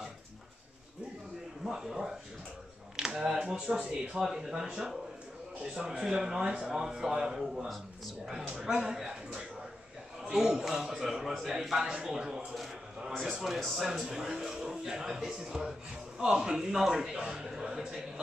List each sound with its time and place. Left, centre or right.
1.6 s speech: centre
4.2 s a man's voice: centre